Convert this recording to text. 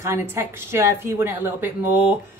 Kind of texture. If you want it a little bit more